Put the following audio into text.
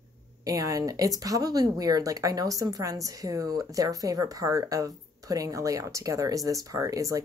And it's probably weird. Like, I know some friends who their favorite part of putting a layout together is this part, is like